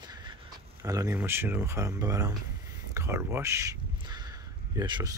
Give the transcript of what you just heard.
الان این ماشین رو می‌خوام ببرم car wash، یه.